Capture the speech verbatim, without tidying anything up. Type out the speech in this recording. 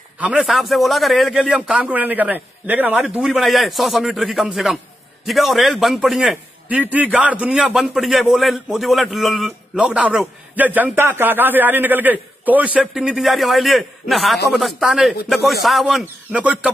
हमने साहब से बोला कि रेल के लिए हम काम क्यों नहीं कर रहे हैं, लेकिन हमारी दूरी बनाई जाए सौ सौ मीटर की कम से कम, ठीक है। और रेल बंद पड़ी है, टीटी गार्ड दुनिया बंद पड़ी है, बोले मोदी बोले लॉकडाउन रहो। ये जनता कहाँ कहाँ से आ रही निकल के, कोई सेफ्टी नहीं दी जा रही हमारे लिए, न हाथों में दस्ताने, न कोई साबुन, न कोई।